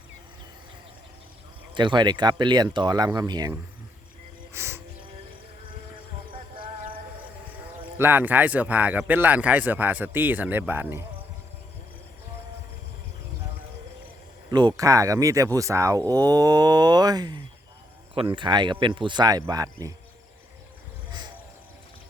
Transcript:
จั่งค่อยได้กลับไปเรียนต่อรามคำแหง ร้านขายเสื้อผ้าก็เป็นร้านขายเสื้อผ้าสตรีซั่นเด้บาดนี้ ลูกค้าก็มีแต่ผู้สาว โอ้ย คนขายก็เป็นผู้ชายบาดนี้